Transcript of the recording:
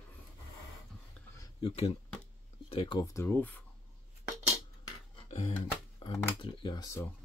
You can take off the roof, and I'm not, yeah, so.